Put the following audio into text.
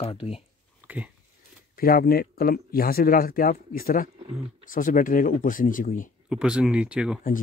काट दो ये। ओके। फिर आपने कलम यहाँ से लगा सकते हैं आप इस तरह, सबसे बेटर रहेगा ऊपर से नीचे को, ये ऊपर से नीचे को। हाँ जी।